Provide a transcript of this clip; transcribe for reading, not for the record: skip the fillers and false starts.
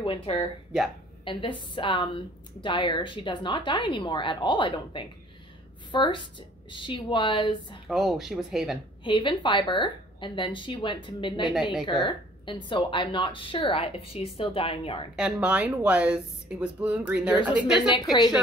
Winter. Yeah. And this dyer, she does not dye anymore at all, I don't think. First, she was... Oh, she was Haven. Haven Fiber. And then she went to Midnight Maker. And so I'm not sure if she's still dyeing yarn. And mine was, it was blue and green. I think there's a picture.